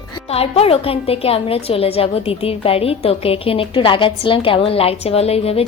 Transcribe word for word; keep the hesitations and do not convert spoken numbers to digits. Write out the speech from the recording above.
তারপর ওখান থেকে আমরা চলে যাব দিদির বাড়ি। তোকে এখানে একটু রাগাচ্ছিলাম, কেমন লাগছে বলো এইভাবে।